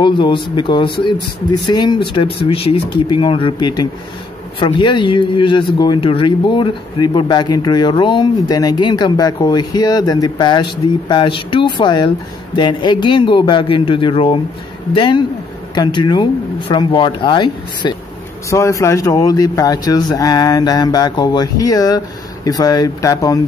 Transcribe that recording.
Those, because it's the same steps which is keeping on repeating. From here you just go into reboot, reboot back into your ROM, then again come back over here, then the patch 2 file, then again go back into the ROM, then continue from what I said. So I flashed all the patches and I am back over here. If I tap on